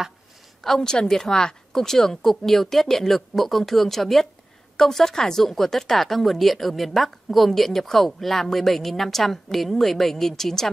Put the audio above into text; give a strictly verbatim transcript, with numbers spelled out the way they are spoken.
Ông Trần Việt Hòa, Cục trưởng Cục Điều tiết Điện lực Bộ Công Thương cho biết, công suất khả dụng của tất cả các nguồn điện ở miền Bắc gồm điện nhập khẩu là mười bảy nghìn năm trăm đến mười bảy nghìn chín trăm.